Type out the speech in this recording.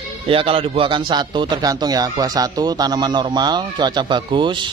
Ya kalau dibuahkan satu tergantung ya, buah satu tanaman normal, cuaca bagus.